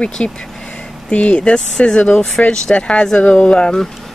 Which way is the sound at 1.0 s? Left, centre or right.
Left.